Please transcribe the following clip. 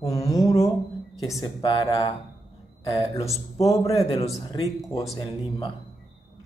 Un muro que separa los pobres de los ricos en Lima.